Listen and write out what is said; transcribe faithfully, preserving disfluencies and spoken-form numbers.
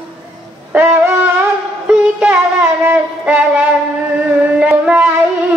فوربك لنسألن أجمعين.